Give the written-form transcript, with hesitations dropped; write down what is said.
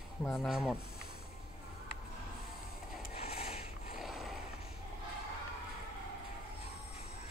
มานาหมด